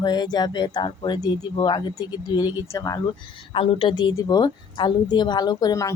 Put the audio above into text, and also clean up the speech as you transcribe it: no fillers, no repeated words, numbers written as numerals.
হয়ে যাবে। তারপরে দিয়ে দিব আগে থেকে ধুয়ে রেখেছিলাম আলু, আলুটা দিয়ে দিব। আলু দিয়ে ভালো করে মাংস।